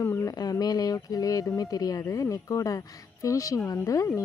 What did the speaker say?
மேலேயோ கீழேயோ எதுவுமே தெரியாது. நெக்கோட ஃபினிஷிங் வந்து.